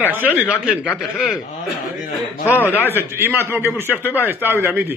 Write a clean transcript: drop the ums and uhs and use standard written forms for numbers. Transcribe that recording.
შენი რა ქენი გატეხე? არა, აგერ არა. ხო, და ესე იმათ მოგებულ შეხვდება ეს წავიდა მიდი.